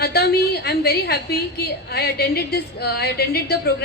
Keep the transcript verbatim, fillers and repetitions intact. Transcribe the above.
आता मी I am very happy की I attended this I attended the program.